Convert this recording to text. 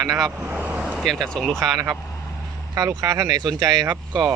นะครับ เตรียมจัดส่งลูกค้านะครับ ถ้าลูกค้าท่านไหนสนใจครับก็